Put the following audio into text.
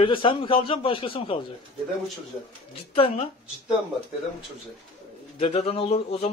Köyde sen mi kalacaksın, başkası mı kalacak? Dedem uçuracak. Cidden lan. Cidden bak, dedem uçuracak. Dededen olur o zaman.